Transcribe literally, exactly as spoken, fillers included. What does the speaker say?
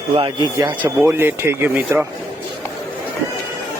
વાગી ગયા છે, બહુ લેટ થઈ ગયું મિત્રો.